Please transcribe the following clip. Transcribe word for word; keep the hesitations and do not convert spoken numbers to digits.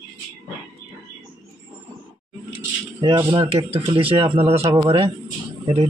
এয়া আপোনাৰ কেকটো ফুলিছে, আপোনালোকে চাব পাৰে। এইটো।